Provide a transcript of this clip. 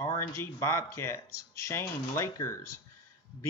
RNG Bobcats, Shane Lakers,